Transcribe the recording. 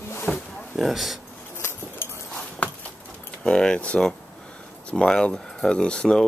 Yes. Alright, so it's mild, hasn't snowed.